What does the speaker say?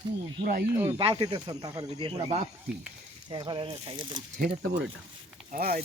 পুরা ই। বালতিতে শোন, তারপরে ভিডিও। পুরা বাপতি। এরপরে সাইডে দিন। সেটা তো বড় এটা। হ্যাঁ।